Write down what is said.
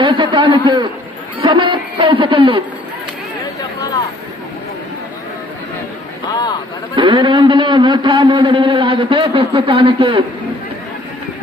ప్రస్తుతానికి సమయం సెకండ్లు. ఈ రౌండ్లో 103 అడుగులు లాగితే ప్రస్తుతానికి.